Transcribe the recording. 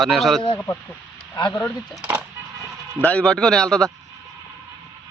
6 నిమిషాలు. పట్టుకో, ఆ కుర్రోడికి ఇచ్చే. దా, ఇది పట్టుకొని వెళ్తుందా.